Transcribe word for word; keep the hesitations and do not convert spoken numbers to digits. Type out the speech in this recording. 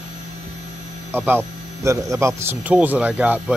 about that about the, some tools that I got, but.